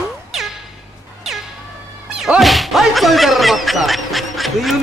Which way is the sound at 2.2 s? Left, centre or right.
Centre.